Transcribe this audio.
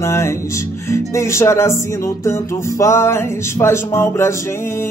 Deixar assim no tanto faz, faz mal pra gente.